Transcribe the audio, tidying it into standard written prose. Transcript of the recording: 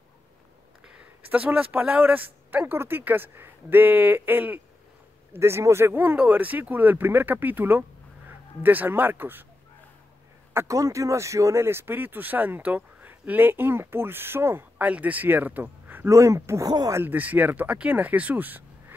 Estas son las palabras tan corticas del 12º versículo del primer capítulo de San Marcos. A continuación, el Espíritu Santo le impulsó al desierto, lo empujó al desierto. ¿A quién? A Jesús.